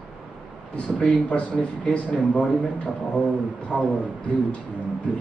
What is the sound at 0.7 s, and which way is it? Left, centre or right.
Speech, left.